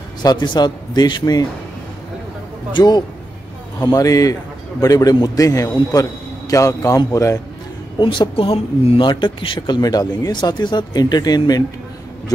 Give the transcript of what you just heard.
साथ ही साथ देश में जो हमारे बड़े बड़े मुद्दे हैं उन पर क्या काम हो रहा है, उन सबको हम नाटक की शक्ल में डालेंगे। साथ ही साथ एंटरटेनमेंट।